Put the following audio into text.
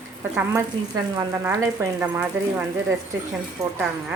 இப்போ summer season வந்தனால இப்போ இந்த மாதிரி வந்து ரெஸ்ட்ரிக்ஷன்ஸ் போட்டாங்க.